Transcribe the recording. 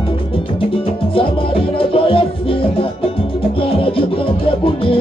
Essa Marina joia fina, cara de tanto é bonita.